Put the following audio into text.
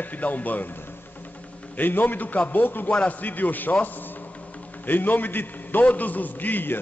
Da Umbanda, em nome do Caboclo Guaraci de Oxóssi, em nome de todos os guias.